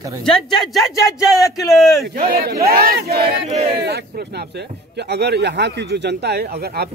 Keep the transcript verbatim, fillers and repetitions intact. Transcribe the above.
जय जय जय जय जय अखिलेश, जय अखिलेश, जय अखिलेश। लास्ट प्रश्न आपसे कि अगर यहाँ की जो जनता है, अगर आप।